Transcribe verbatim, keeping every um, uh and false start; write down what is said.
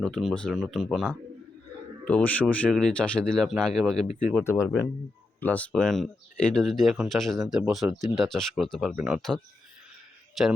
নতুন বছরের নতুন পোনা। তো অবশ্যই অবশ্যই এগুলি চাষে দিলে আপনি আগে ভাগে বিক্রি করতে পারবেন। প্লাস পয়েন্ট, এইটা যদি এখন চাষে দেন তো বছর তিনটা চাষ করতে পারবেন, অর্থাৎ চার।